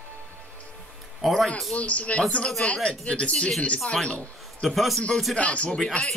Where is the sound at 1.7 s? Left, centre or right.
Left.